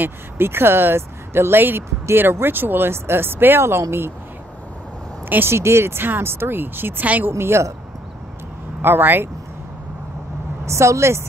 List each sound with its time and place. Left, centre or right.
0.0 s speech: right
5.3 s speech: right
7.3 s a woman's voice: right
8.8 s speech: right
10.6 s a woman's voice: right